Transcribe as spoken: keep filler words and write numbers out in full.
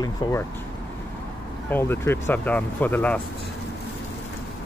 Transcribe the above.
For work. All the trips I've done for the last.